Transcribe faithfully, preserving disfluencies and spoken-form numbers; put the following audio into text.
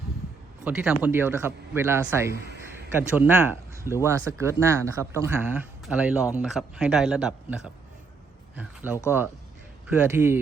คนที่ทำคนเดียวนะครับ เวลาใส่ กันชนหน้าหรือว่าสเกิร์ตหน้านะครับ ต้องหาอะไรรองนะครับ ให้ได้ระดับนะครับ อ่ะเราก็เพื่อที่